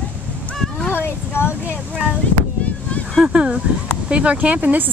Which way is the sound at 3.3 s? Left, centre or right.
Centre.